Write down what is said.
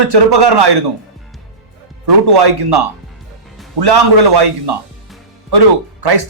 ചെറുപ്പക്കാരനായിരുന്നു flute വായിക്കുന്ന, പുല്ലാങ്കുഴൽ വായിക്കുന്ന ഒരു ക്രൈസ്തവ.